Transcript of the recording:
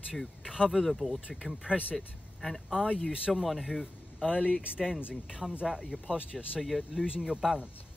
To cover the ball, to compress it? And are you someone who early extends and comes out of your posture, so you're losing your balance?